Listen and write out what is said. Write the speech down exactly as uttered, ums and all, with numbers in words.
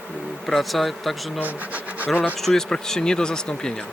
praca, także no, rola pszczół jest praktycznie nie do zastąpienia.